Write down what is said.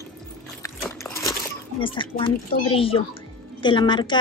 Hasta cuánto brillo. De la marca